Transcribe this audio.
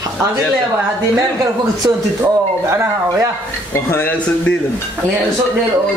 Adi leebahay haddii meel kale ku kadsoontid oo macnaha oo ya Oo lagaaga soo dheelan. Lagaga soo dheel oo.